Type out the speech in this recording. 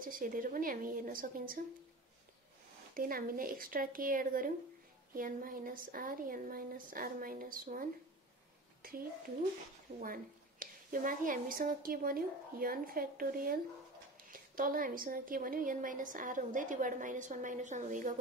हेरेर पनि हामी हेर्न सकिन्छ। Then हामीले एक्स्ट्रा के एड गऱ्यौँ? N minus r, n minus r minus 1, 3 2 1। यो माथि हामीसँग के बन्यो? N factorial. तल हामीसँग के बन्यो? An minus are हुँदै त्योबाट minus one minus one हुँदै गएको।